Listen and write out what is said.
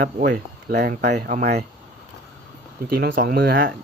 ครับ โอ้ย แรงไป เอาใหม่ จริงๆต้องสองมือฮะ